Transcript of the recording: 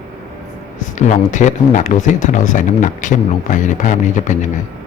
ลอง test น้ำหนักดูซิถ้าเราใส่น้ำหนักเข้มลงไปในภาพนี้จะเป็นยังไง